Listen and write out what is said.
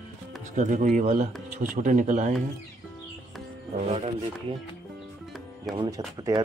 इसका देखो ये वाला छोटे छोटे निकल आए हैं। और गार्डन देखिए जो हमने छत पर तैयार।